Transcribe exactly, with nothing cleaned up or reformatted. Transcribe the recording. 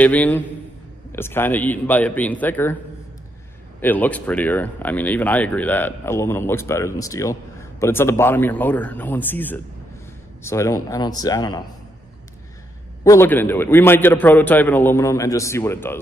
Saving is kind of eaten by it being thicker. It looks prettier. I mean, even I agree that aluminum looks better than steel, but it's at the bottom of your motor. No one sees it. So I don't, I don't see, I don't know. We're looking into it. We might get a prototype in aluminum and just see what it does.